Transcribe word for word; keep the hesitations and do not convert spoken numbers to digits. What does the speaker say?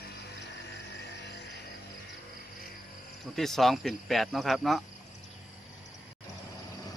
ตัวที่สองเป็นแปดเนาะครับเนาะ